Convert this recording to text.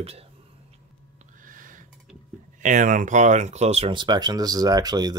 And upon closer inspection, this is actually